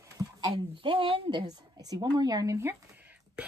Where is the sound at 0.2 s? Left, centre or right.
Right.